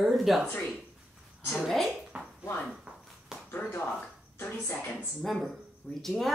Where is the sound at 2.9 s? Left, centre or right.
Centre.